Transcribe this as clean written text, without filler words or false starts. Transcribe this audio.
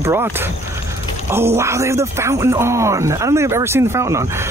Brought. Oh wow, they have the fountain on. I don't think I've ever seen the fountain on.